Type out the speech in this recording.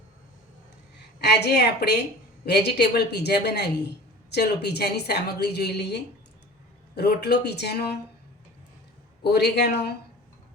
આજે આપણે vegetable pizza બનાવીએ. ચલો, પીઝાની સામગ્રી જોઈ લઈએ. રોટલો પીઝાનો, ઓરેગાનો.